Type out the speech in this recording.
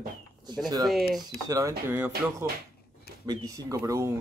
¿Te tenés fe? Sinceramente me veo flojo. 25 preguntas.